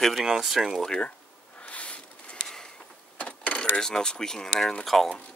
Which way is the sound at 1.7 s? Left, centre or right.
Left.